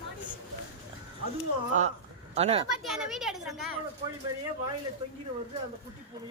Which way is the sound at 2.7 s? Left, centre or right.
Centre.